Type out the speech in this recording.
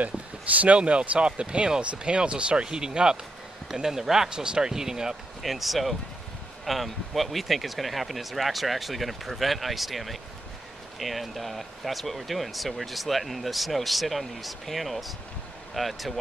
Snow melts off the panels, the panels will start heating up, and then the racks will start heating up. And so what we think is going to happen is the racks are actually going to prevent ice damming. And that's what we're doing. So we're just letting the snow sit on these panels to